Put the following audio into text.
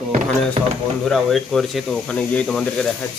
তো ওখানে সব বন্ধুরা ওয়েট করছে, তো ওখানে গিয়েই তোমাদেরকে দেখাচ্ছি।